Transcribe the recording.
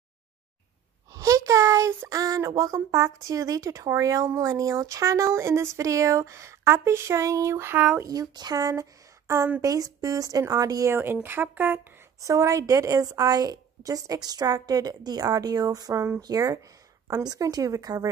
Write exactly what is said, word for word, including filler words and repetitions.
Hey guys, and welcome back to the Tutorial Millennial channel. In this video, I'll be showing you how you can um, bass boost an audio in CapCut. So what I did is I just extracted the audio from here. I'm just going to recover